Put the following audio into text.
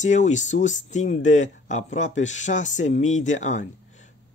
Iisus timp de aproape 6.000 de ani.